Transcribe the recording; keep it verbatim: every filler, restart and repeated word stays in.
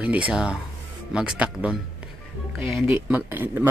Hindi sa mag-stuck doon. Kaya hindi mag,